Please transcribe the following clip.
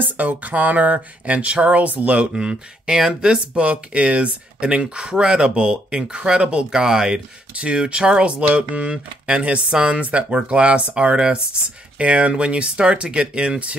O'Connor and Charles Lotin. And this book is an incredible, incredible guide to Charles Lotin and his sons that were glass artists. And when you start to get into